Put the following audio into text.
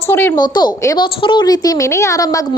বছরের মতো এবছরও রীতি মেনে আরামবাগ।